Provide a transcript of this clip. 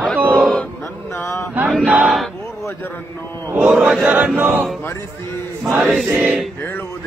ನನ್ನ ಪೂರ್ವಜರನ್ನು ಸ್ಮರಿಸಿ ಹೇಳುವುದೇ.